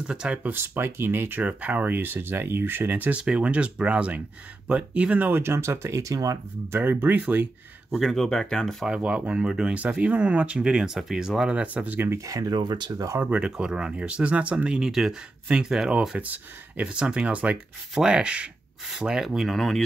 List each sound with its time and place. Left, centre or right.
0.0 s speech: centre
0.5 s speech: right
3.2 s speech: centre; by 6.3 s right
6.7 s speech: right
7.9 s speech: centre
8.8 s speech: centre
12.3 s speech: right
13.2 s speech: centre
14.9 s speech: centre
16.2 s speech: right; by 19.8 s centre